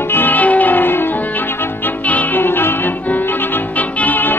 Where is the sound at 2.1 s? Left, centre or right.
Left.